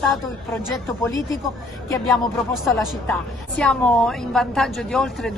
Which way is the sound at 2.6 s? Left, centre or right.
Centre.